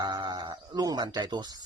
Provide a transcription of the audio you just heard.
ลุงมั่นใจตัว